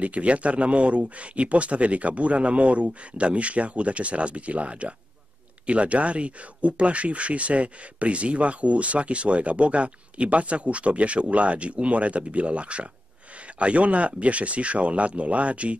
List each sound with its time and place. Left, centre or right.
0.0 s speech: right